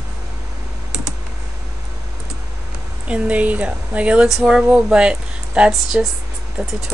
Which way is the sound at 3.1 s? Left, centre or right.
Centre.